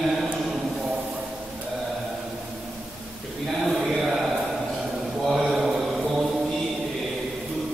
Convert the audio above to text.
Sono un po' Milano era, diciamo, il cuore della Conti e tutti.